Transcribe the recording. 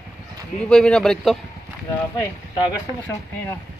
Hindi ba yung binabalik to? Wala pa eh. Tagas to, boss, oh. Ayun oh.